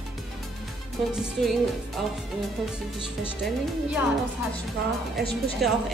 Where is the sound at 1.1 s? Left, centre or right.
Centre.